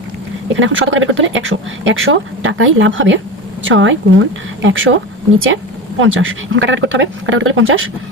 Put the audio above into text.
এখানে এখন শতকরা বের করতে হলে 100 টাকায় লাভ হবে 6 গুণ 100 নিচে 50। এখন কাটাকাটি করতে হবে, কাটাকাটি করলে 50।